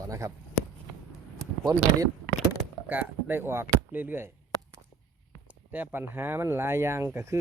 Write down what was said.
นะครับ ผลผลิต ก็ได้ออกเรื่อยๆ แต่ปัญหามันหลายอย่างก็คือ